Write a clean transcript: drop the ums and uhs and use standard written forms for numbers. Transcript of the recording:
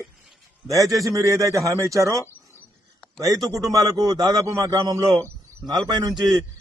దయచేసి మీరు ఏదైతే హామీ ఇచ్చారో రైతు కుటుంబాలకు దాదాపు మా గ్రామంలో 40 నుంచి